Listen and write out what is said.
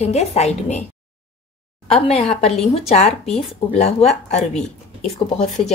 रखेंगे साइड में। अब मैं यहाँ पर ली हूँ 4 पीस उबला हुआ अरबी। इसको बहुत से